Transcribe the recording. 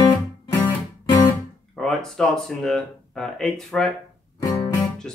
All right, starts in the 8th fret, just